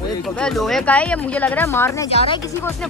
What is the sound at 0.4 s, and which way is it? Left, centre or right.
Speech, centre.